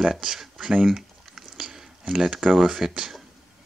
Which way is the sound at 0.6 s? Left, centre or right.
Right.